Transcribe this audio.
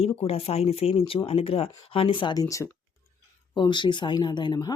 నీవు కూడా సాయిని సేవించు, అనుగ్రహాన్ని సాధించు. ఓం శ్రీ సాయినాథాయ నమః.